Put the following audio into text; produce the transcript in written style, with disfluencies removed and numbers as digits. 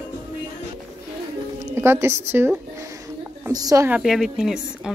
I got this too. I'm so happy everything is on.